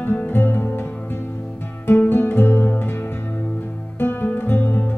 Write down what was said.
(no speech)